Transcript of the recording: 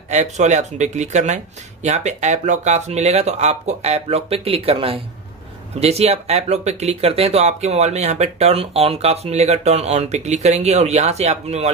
Apps वाले option पे click करना है। यहाँ पे ऐप लॉक का ऑप्शन मिलेगा तो आपको ऐप लॉक पे क्लिक करना है। जैसे ही आप ऐप लॉक पे क्लिक करते हैं तो आपके मोबाइल में यहाँ पे टर्न ऑन का ऑप्शन मिलेगा, टर्न ऑन पे क्लिक करेंगे और यहाँ से आप अपने मोबाइल।